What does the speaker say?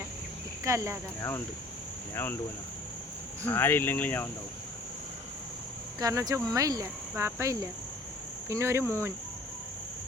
ഇക്കല്ലാതെ. ഞാൻ ഉണ്ട്, ഞാൻ ഉണ്ട് പോനാ. ആരില്ലെങ്കിലും ഞാൻ ഉണ്ടാവും. കാരണം വെച്ചാൽ ഉമ്മയില്ല, വാപ്പയില്ല, പിന്നെ ഒരു മോൻ.